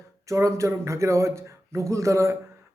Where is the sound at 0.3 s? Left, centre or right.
Right.